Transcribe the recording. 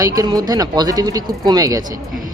বাইকের মধ্যে না পজিটিভিটি খুব কমে গেছে।